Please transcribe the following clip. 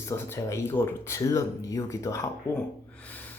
있어서 제가 이거로 질른 이유기도 하고.